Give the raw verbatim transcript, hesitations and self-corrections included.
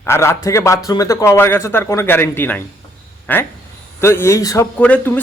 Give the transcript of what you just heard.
আর রাত থেকে বাথরুমে তো কবার গেছে তার কোনো গ্যারেন্টি নাই। হ্যাঁ, তো এই সব করে তুমি।